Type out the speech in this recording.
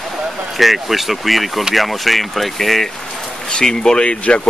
Che è questo qui, ricordiamo sempre, che simboleggia.